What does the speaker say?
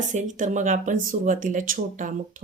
असेल तर मग आपण सुरुवातीला छोटा, मग.